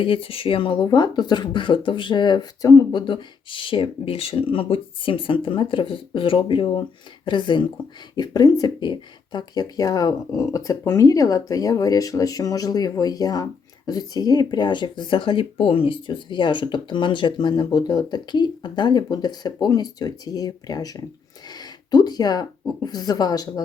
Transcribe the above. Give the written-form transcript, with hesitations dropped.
Здається, що я малувато зробила, то вже в цьому буду ще більше, мабуть, 7 см зроблю резинку. І, в принципі, так як я оце поміряла, то я вирішила, що, можливо, я з цієї пряжі взагалі повністю зв'яжу, тобто манжет в мене буде отакий, а далі буде все повністю цією пряжею. Тут я зважила.